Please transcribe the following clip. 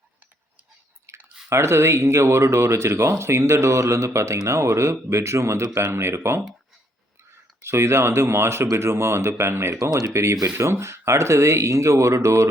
அடுத்தது இங்கே ஒரு டோர் வச்சுருக்கோம். ஸோ இந்த டோர்லேருந்து பார்த்தீங்கன்னா ஒரு பெட்ரூம் வந்து பிளான் பண்ணியிருக்கோம். ஸோ இதான் வந்து மாஸ்டர் பெட்ரூமாக வந்து பிளான் பண்ணியிருக்கோம். கொஞ்சம் பெரிய பெட்ரூம். அடுத்தது இங்கே ஒரு டோர்.